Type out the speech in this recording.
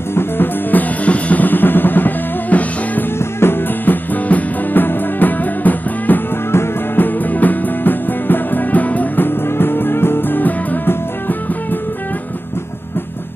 (no speech)